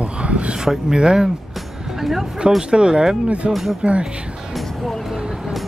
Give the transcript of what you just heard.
It's frightened me then. I know. Closed till 11, I thought, look back.